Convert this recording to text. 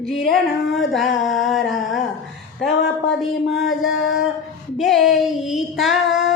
जीर्णोद्धारा तव पदी मज देईता.